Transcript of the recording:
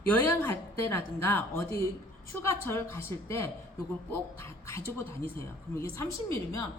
여행 갈 때라든가 어디 휴가철 가실 때 요걸 꼭 다 가지고 다니세요. 그럼 이게 30ml면